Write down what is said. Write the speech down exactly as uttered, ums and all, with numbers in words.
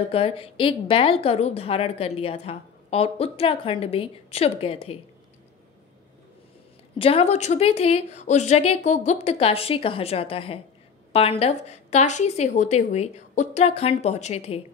कर एक बैल का रूप धारण कर लिया था और उत्तराखंड में छुप गए थे। जहां वो छुपे थे उस जगह को गुप्त काशी कहा जाता है। पांडव काशी से होते हुए उत्तराखंड पहुंचे थे।